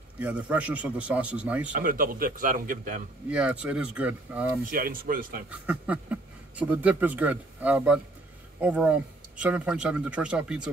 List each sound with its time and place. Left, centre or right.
0.2 s speech: centre
1.7 s speech: right
3.3 s speech: centre
4.6 s speech: right
5.7 s speech: centre